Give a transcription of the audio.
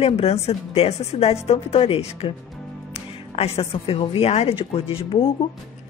Lembrança dessa cidade tão pitoresca. A estação ferroviária de Cordisburgo.